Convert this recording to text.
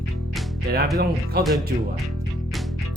เดี๋ยวนะพี่ต้องเข้า turn จั่ว